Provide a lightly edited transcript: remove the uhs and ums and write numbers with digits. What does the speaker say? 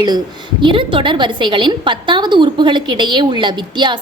இரு தொடர் வரிசைகளின் 10வது உறுப்புகளுக்கு இடையே உள்ள வித்தியாசம்.